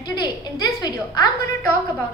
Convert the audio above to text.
Today in this video, I'm going to talk about